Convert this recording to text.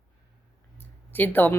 ꞌChí tôm.